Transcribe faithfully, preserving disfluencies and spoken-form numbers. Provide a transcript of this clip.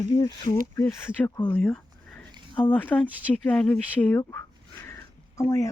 Bir soğuk bir sıcak oluyor. Allah'tan çiçeklerde bir şey yok. Ama ya.